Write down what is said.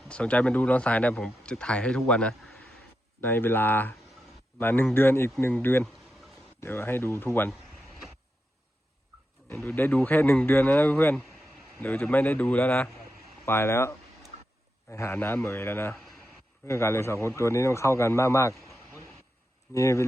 สนใจมาดูน้องสายนะผมจะถ่ายให้ทุกวันนะ ในเวลา มา1 เดือนอีก1 เดือน เดี๋ยวให้ดูทุกวัน ได้ดูแค่1 เดือนนะเพื่อน เดี๋ยวจะไม่ได้ดูแล้วนะ ไปแล้วไปหาน้ำเหมยแล้วนะ เพื่อกันเลยสองคนตัวนี้ต้องเข้ากันมากๆนี่